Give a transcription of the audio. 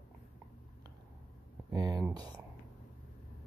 And